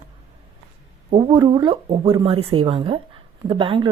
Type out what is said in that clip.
ஒவ்வொரு ஊரில் ஒவ்வொரு மாதிரி செய்வாங்க. இந்த பெங்களூர்.